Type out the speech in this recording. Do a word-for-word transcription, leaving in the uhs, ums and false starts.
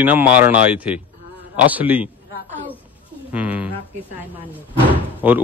ना मारण आए थे असली। हम्म। और।